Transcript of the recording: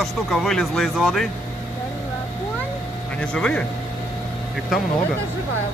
Штука вылезла из воды. Дракон. Они живые? Их там много. Это живая.